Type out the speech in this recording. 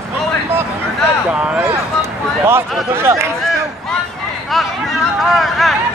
Guys. Boston, push up.